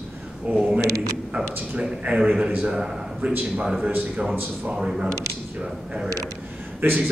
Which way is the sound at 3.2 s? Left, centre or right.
Right.